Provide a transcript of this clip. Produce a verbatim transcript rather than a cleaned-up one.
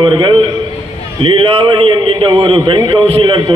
அவர்கள் லீலாவதி என்கின்ற ஒரு பெண் கவுன்சிலர்.